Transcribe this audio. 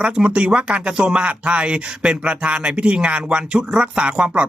รัฐมนตรีว่าการกระทรวงมหาดไทย เป็นประธานในพิธีงานวันชุดรักษาความปลอด